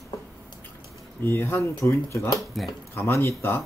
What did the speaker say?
이 한 조인트가 네. 가만히 있다.